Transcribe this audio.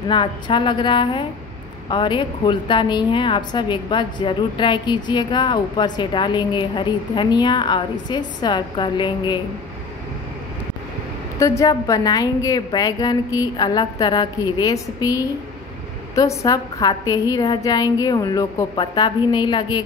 इतना अच्छा लग रहा है और ये खुलता नहीं है। आप सब एक बार ज़रूर ट्राई कीजिएगा। ऊपर से डालेंगे हरी धनिया और इसे सर्व कर लेंगे। तो जब बनाएंगे बैगन की अलग तरह की रेसिपी तो सब खाते ही रह जाएंगे, उन लोग को पता भी नहीं लगेगा।